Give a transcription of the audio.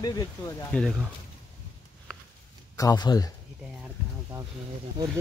ये देखो काफल।